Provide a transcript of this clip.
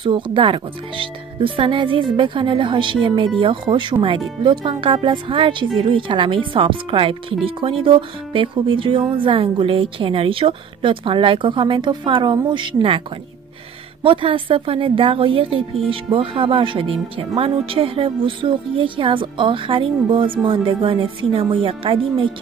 وثوق درگذشت. دوستان عزیز، به کانال حاشیه مدیا خوش اومدید. لطفا قبل از هر چیزی روی کلمه subscribe کلیک کنید و بکوبید روی اون زنگوله کناریشو. لطفا like و کامنت رو فراموش نکنید. متاسفانه دقایقی پیش با خبر شدیم که منوچهر وثوق، یکی از آخرین بازماندگان سینمای قدیم.